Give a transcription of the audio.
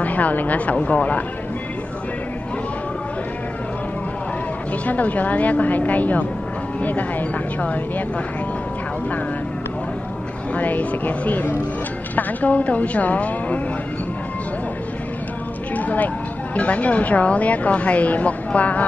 有另一首歌啦。主餐到咗啦，呢一個係雞肉，呢一個係白菜，呢一個係炒飯。我哋食嘢先。蛋糕到咗，朱古力，甜品到咗，呢一個係木瓜。